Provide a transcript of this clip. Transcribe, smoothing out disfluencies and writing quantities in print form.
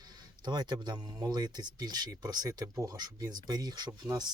Давайте будемо молитись більше і просити Бога, щоб Він зберіг, щоб в нас.